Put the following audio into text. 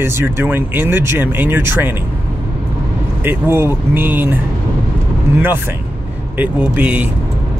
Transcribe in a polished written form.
Is you're doing in the gym, in your training, it will mean nothing. It will be